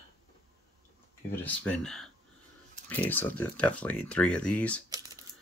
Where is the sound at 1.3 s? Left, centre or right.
Centre.